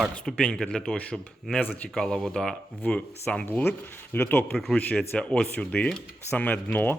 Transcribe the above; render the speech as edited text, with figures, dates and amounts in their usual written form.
Так, ступенька для того, щоб не затікала вода в сам вулик. Льоток прикручується ось сюди, в саме дно.